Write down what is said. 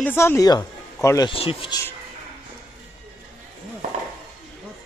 Eles ali, ó. Color Shift.